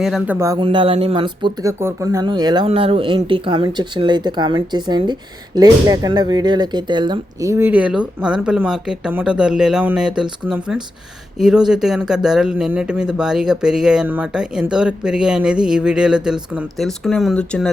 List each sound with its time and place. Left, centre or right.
0.0 s speech: centre